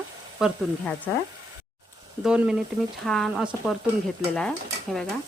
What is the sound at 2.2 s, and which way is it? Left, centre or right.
Speech, centre.